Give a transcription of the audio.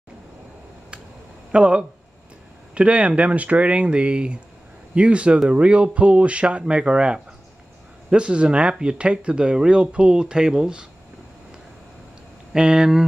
Hello. Today I'm demonstrating the use of the Real Pool Shotmaker app. This is an app you take to the real pool tables and